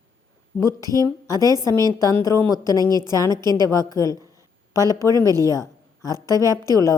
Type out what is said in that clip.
ബുദ്ധിയും അതേസമയം തന്ത്രവും ഒത്തിണങ്ങിയ ചാണക്യന്റെ വാക്കുകൾ പലപ്പോഴും വലിയ അർത്ഥവ്യാപ്തിയുള്ളവ.